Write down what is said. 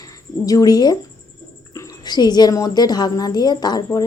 জুড়িয়ে ফ্রিজের মধ্যে ঢাকনা দিয়ে তারপরে।